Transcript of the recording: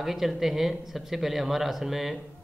आगे चलते हैं। सबसे पहले हमारा असल में।